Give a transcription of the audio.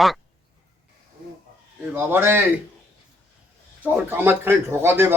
এ বাবা রে, চল কামাত খানি ঢোকা দে।